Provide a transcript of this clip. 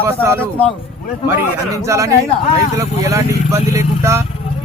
బస్తాలు మరి అందించాలని, రైతులకు ఎలాంటి ఇబ్బంది లేకుండా.